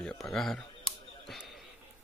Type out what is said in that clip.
Voy a apagar.